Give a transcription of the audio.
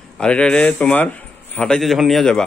আর এটা তোমার হাঁটাইতে যখন নিয়ে যাবা।